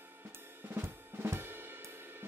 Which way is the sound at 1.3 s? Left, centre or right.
Right.